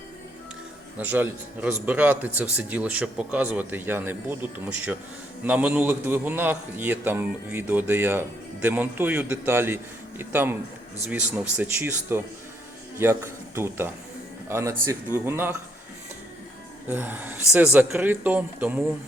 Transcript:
На жаль, розбирати це все діло, щоб показувати, я не буду, тому що на минулих двигунах є там відео, де я демонтую деталі, і там, звісно, все чисто, як тут. А на цих двигунах все закрито, тому.